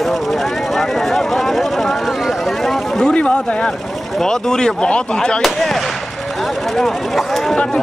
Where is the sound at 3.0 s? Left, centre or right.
Left.